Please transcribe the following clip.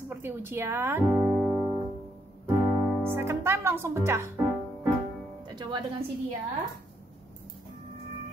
Seperti ujian. Second time langsung pecah. Kita coba dengan si dia.